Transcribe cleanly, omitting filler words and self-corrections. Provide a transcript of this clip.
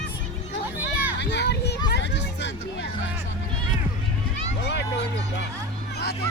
Сядешь в центр, поиграешь. Давай, Калинюк, да.